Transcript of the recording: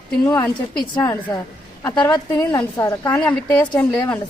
తిను అని చెప్పి ఇచ్చినాడంట సార్. ఆ తర్వాత తినిందంట సార్. కానీ అవి టేస్ట్ ఏం లేవంట.